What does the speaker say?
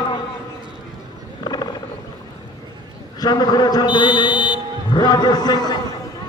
ସମ୍ମୁଖରେ ଅଛନ୍ତି ରାଜେଶ ସିଂ।